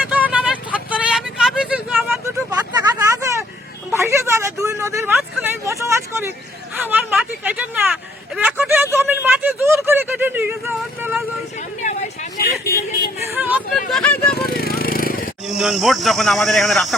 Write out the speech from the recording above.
তখন আমার থরথরে আমি কাঁপিছি যে আমার দুটো বাচ্চা কাচ্চা আছে, ভাসে যাবে। দুই নদীর মাঝখানে আমি বসবাস করি, আমার মাটি কেটে না, রেকর্ডে জমির মাটি জোর করে কেটে নিয়ে গেছে আমার মেলা জমি। আপনার দেখাই যাবো। উন্নয়ন বোর্ড যখন আমাদের এখানে রাস্তা।